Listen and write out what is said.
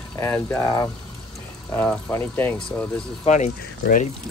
And funny thing, so this is funny. Ready?